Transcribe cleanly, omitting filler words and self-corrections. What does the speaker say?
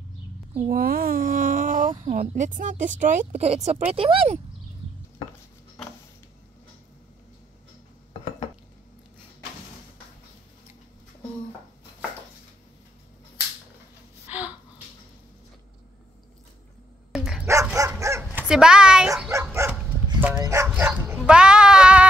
Wow. Oh, let's not destroy it because it's a pretty one. Oh. Say bye. Bye. Bye.